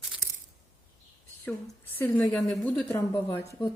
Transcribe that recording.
Все, сильно я не буду трамбувати. От.